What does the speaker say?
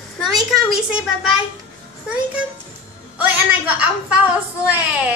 Snowy, come, we say bye-bye. Snowy, come. Oh, and I got ang pao also eh.